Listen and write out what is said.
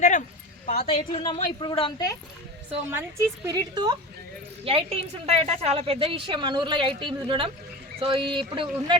అందరం పాత ఎట్లున్నామో ఇప్పుడు కూడా అంతే. సో మంచి స్పిరిట్తో 8 టీమ్స్ ఉంటాయట. చాలా పెద్ద విషయం మన ఊర్లో 8 టీమ్స్ ఉండడం. సో ఇప్పుడు ఉన్న